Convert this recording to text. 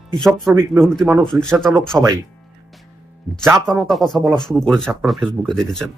কৃষক, শ্রমিক, মেহনতি মানুষ, রিক্সা চালক সবাই যা তামাতা কথা বলা শুরু করেছে, আপনারা ফেসবুকে দেখেছেন।